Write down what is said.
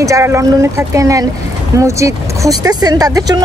যারা লন্ডনে থাকেন অ্যান্ড মসজিদ খুঁজতেছেন তাদের জন্য।